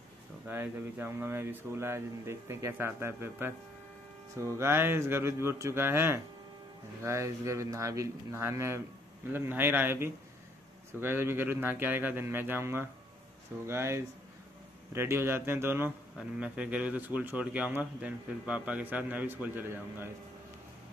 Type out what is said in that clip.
So guys अभी जाऊंगा मैं अभी स्कूल आज, देखते हैं कैसा आता है paper. So guys गर्वित भी उठ चुका है। गाइस गर्वित नहाने मतलब नहा ही रहा है अभी। सो गाइस अभी गर्वित नहा के आएगा, then मैं जाऊंगा। So guys ready हो जाते हैं दोनों और मैं फिर गर्वित को स्कूल छोड़ के आऊँगा, then फिर पापा के साथ मैं भी स्कूल चले जाऊँगा।